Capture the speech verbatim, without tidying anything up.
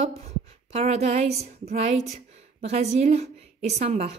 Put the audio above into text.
Paradise, Bright, Brazil et Samba.